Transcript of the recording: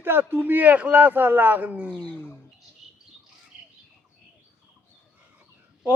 তা তুমি একলা চালাক নি?